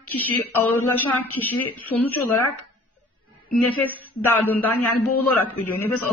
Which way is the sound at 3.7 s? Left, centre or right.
Centre.